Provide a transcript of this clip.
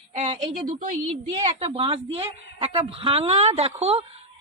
এই যে দুটো ইট দিয়ে একটা বাঁশ দিয়ে একটা ভাঙা দেখো।